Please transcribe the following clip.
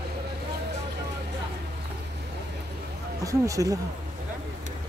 Asan na sila?